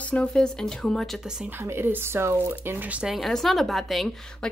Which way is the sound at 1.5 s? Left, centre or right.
Right.